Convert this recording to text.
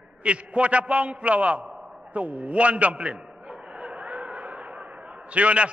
It's quarter pound flour to one dumpling. So you understand?